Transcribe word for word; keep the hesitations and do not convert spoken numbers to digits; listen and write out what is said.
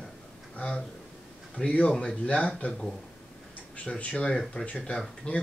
А приемы для того, что человек, прочитав книгу,